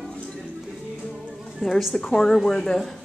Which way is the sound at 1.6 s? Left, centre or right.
Centre.